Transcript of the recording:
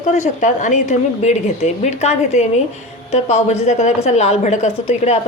करू शकतात. आणि इथे मी बीट घेते. बीट का घेते मी, तर पावभाजीचा कलर कसा लाल भडक असतो, तो इकडे आपण.